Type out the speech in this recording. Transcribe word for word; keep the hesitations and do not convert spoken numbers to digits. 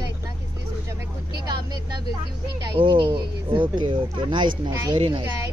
इतना किसने सोचा, मैं खुद के काम में इतना बिजी हूँ कि टाइम ही नहीं है ये सब। Okay okay, nice nice, very nice.